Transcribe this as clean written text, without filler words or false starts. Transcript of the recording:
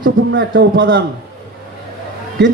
গুরুত্বপূর্ণ একটা উপাদান।